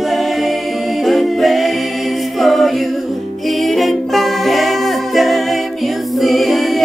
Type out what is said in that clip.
It waits for you. It ain't bad. Next time you see.